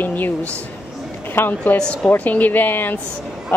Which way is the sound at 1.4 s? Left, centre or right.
Left.